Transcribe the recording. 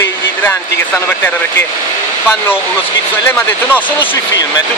Gli idranti che stanno per terra perché fanno uno schizzo, e lei mi ha detto no, solo sui film. Tu